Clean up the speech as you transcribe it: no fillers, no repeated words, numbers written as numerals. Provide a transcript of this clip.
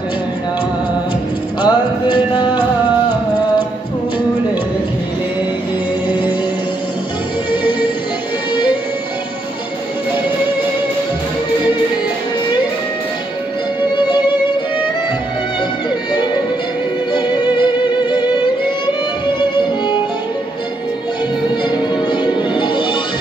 अगला फूल खिलेंगे।